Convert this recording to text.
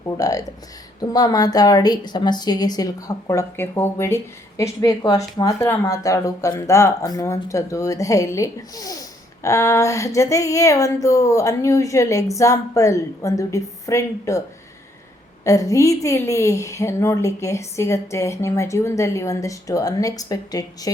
ಕೂಡ ಇದೆ. ತುಂಬ ಮಾತಾಡಿ ಸಮಸ್ಯೆಗೆ ಸಿಲುಕು ಹಾಕ್ಕೊಳ್ಳೋಕ್ಕೆ ಹೋಗಬೇಡಿ. ಎಷ್ಟು ಬೇಕೋ ಅಷ್ಟು ಮಾತ್ರ ಮಾತಾಡು ಕಂದ ಅನ್ನುವಂಥದ್ದು ಇದೆ ಇಲ್ಲಿ. ಜೊತೆಗೆ ಒಂದು ಅನ್ಯೂಶುವಲ್ ಎಕ್ಸಾಂಪಲ್, ಒಂದು ಡಿಫ್ರೆಂಟ್ ರೀತಿಯಲ್ಲಿ ನೋಡಲಿಕ್ಕೆ ಸಿಗತ್ತೆ. ನಿಮ್ಮ ಜೀವನದಲ್ಲಿ ಒಂದಷ್ಟು ಅನ್ಎಕ್ಸ್ಪೆಕ್ಟೆಡ್.